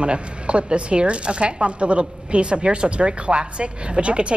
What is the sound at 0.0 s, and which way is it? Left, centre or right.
A woman's voice, right.